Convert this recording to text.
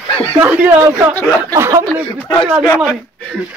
कल ये आपने बेइज्जती करा दी हमारी।